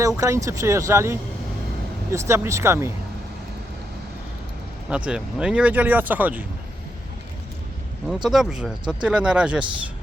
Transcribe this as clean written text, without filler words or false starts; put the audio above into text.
Ukraińcy przyjeżdżali z tabliczkami na tym. No i nie wiedzieli, o co chodzi. No to dobrze, to tyle na razie.